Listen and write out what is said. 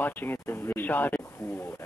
Watching it, and they shot it. Cool.